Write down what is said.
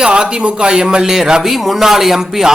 AIADMK MLA Ravi, முன்னாள் MP.